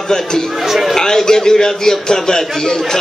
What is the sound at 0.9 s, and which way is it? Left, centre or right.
A man's voice, centre.